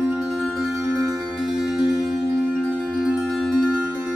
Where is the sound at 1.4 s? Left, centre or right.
Centre.